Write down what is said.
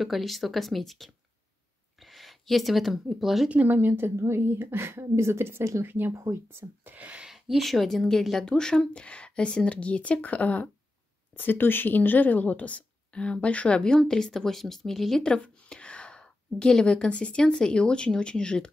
Количество косметики. Есть в этом и положительные моменты, но и без отрицательных не обходится. Еще один гель для душа, Синергетик, цветущий инжир и лотос. Большой объем, 380 мл, гелевая консистенция и очень-очень жидкая.